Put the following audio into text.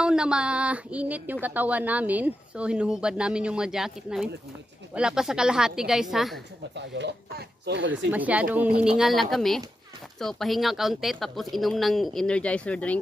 Na mainit yung katawan namin. So hinuhubad namin yung mga jacket namin. Wala pa sa kalahati, guys, ha. Masyadong hiningal na kami. So pahinga kaunti tapos inom ng energizer drink.